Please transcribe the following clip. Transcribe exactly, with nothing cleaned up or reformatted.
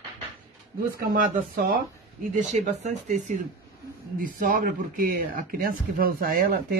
Duas camadas só e deixei bastante tecido de sobra, porque a criança que vai usar ela tem